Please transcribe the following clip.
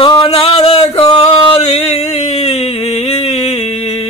সোনার কলি।